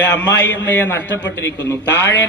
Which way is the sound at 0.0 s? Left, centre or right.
Left.